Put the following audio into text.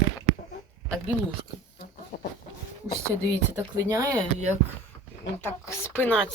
Так, білушка. Ось це, дивіться, так линяє, як так спина.